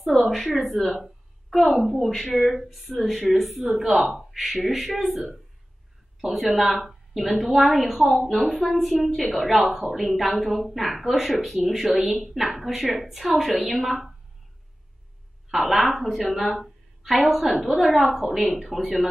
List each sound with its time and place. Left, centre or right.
0.6 s speech: centre
1.0 s a sound: centre
1.8 s speech: centre
12.1 s speech: centre
15.7 s a woman's voice: centre